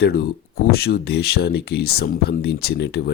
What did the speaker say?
ఇతడు కూషు దేశానికి సంబంధించినటువంటి.